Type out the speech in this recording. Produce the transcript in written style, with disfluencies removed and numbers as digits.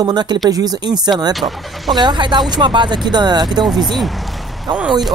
Tomando aquele prejuízo insano, né, tropa? Bom, galera, vai dar a última base aqui, aqui tem um vizinho. É um,